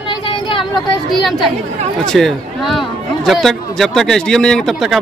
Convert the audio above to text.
नहीं जाएंगे, हम लोग को SDM चाहिए। अच्छे। हाँ, जब तक SDM नहीं आएंगे तब तक आप।